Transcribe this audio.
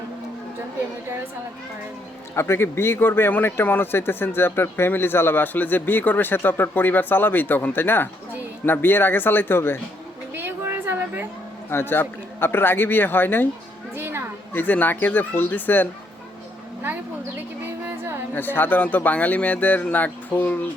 একজন ফ্যামিলিটারে চালাতে পারে। আপনাকে বিয়ে করবে এমন একটা মানুষ চাইতেছেন যে আপনার ফ্যামিলি চালাবে। আসলে যে বিয়ে করবে সে তো আপনার পরিবার চালাবেই তখন, তাই না? জি। না বিয়ের আগে চালাইতে হবে? বিয়ে করে চালাবে। আচ্ছা, আপনার আগে বিয়ে হয় নাই? জি না। এই যে নাকে যে ফুল দিছেন? নাকে ফুল দিলে কি বিয়ে হয়ে যায়? সাধারণত বাঙালি মেয়েদের নাক ফুল।